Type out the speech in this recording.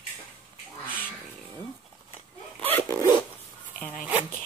I'll show you. And I can